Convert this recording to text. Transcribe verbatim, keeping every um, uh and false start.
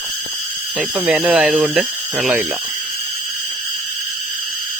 പക്ഷേ ഇപ്പം വേനലായതുകൊണ്ട് വെള്ളമില്ല.